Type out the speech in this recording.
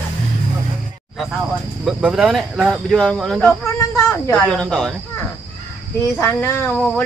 Tahun. Berapa tahun, Nek, lah bejual lontong? 26 tahun jual. 26 tahun, eh? Ha. Di sana mau.